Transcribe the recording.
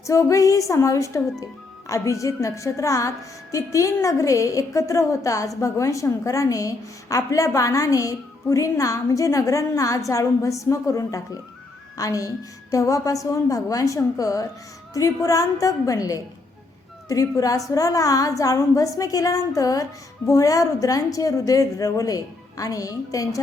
चौघेही समाविष्ट होते. अभिजित नक्षत्रात ती तीन नगरे एकत्र होताच भगवान शंकराने आपल्या बाणाने पुरींना म्हणजे नगरांना जाळून भस्म करून टाकले आणि तेव्हापासून भगवान शंकर त्रिपुरांतक बनले. त्रिपुरासुराला जाळून भस्म केल्यानंतर भोळ्या रुद्रांचे हृदय द्रवले आणि त्यांच्या.